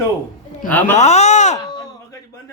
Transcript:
આમાં. મગજ બંધ.